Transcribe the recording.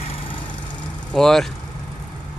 और।